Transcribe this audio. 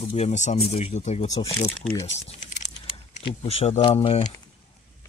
Próbujemy sami dojść do tego, co w środku jest. Tu posiadamy.